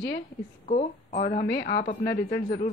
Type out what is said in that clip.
इसको और हमें आप अपना रिज़ल्ट ज़रूर।